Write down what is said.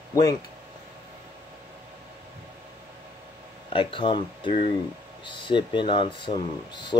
Wink. I come through sipping on some